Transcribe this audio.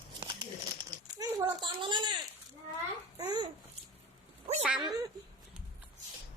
นั่นโฮโลแกรมเลยนั่นน่ะ อืม อุ้ยซ้ำ